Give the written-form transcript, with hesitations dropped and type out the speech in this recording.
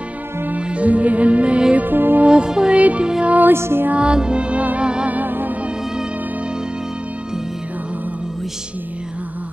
我眼泪不会掉下来，掉下。